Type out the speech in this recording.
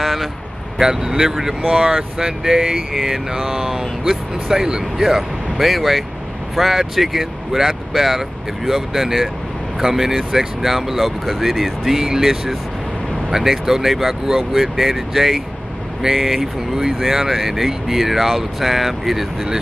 Got a delivery tomorrow, Sunday, in Winston-Salem. Yeah. But anyway, fried chicken without the batter. If you ever done that, comment in the section down below because it is delicious. My next door neighbor I grew up with, Daddy J, man, he from Louisiana and he did it all the time. It is delicious.